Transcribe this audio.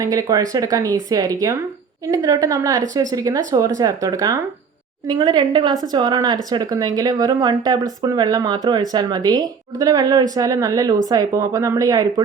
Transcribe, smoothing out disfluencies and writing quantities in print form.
എങ്കിൽ കുഴച്ചെടുക്കാൻ ഈസി ആയിരിക്കും. ഇനി ഇതിലോട്ട് നമ്മൾ അരച്ച് വെച്ചിരിക്കുന്ന ചോറ് ചേർത്ത് കൊടുക്കാം. നിങ്ങൾ 2 ഗ്ലാസ് ചോറാണ് അരച്ചെടുക്കുന്നതെങ്കിൽ വെറും 1 ടേബിൾ സ്പൂൺ വെള്ളം മാത്രം ഒഴിച്ചാൽ മതി. കൂടുതൽ വെള്ളം ഒഴിച്ചാൽ നല്ല ലൂസായി പോകും. അപ്പോൾ നമ്മൾ ഈ അരിപ്പൊടി